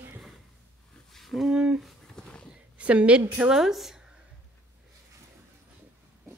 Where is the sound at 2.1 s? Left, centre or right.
Centre.